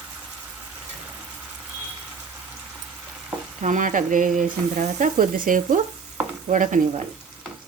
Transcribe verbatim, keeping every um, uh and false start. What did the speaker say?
టమాటా gravy వేసిన తర్వాత కొద్దిసేపు ఉడకనివ్వాలి.